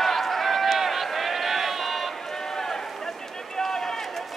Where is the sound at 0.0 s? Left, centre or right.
Centre.